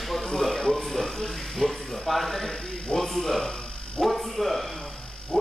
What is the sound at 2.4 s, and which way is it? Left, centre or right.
Snake, centre.